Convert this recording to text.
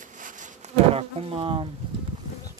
Iar acum.